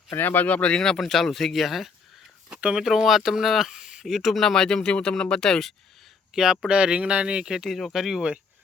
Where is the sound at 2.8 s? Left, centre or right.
Centre.